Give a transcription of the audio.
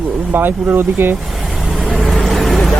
বারুইপুরের ওদিকে।